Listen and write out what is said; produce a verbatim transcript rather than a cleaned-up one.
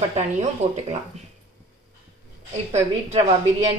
பட்டாணியும் போட்டுக்கலாம். இப்போ வீட் ரவா பிரியாணி.